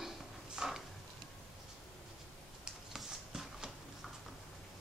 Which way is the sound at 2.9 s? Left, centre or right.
Centre.